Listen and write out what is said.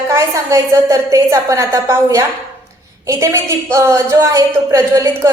काय सांगायचं तर तेच आपण आता पाहूया. इथे मी दीप जो आहे तो प्रज्वलित.